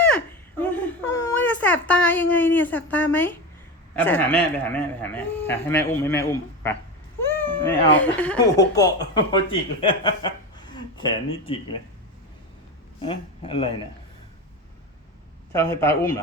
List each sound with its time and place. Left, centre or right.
0.6 s whimper: centre
4.0 s a man's voice: centre
13.0 s a man's voice: centre
15.5 s a man's voice: centre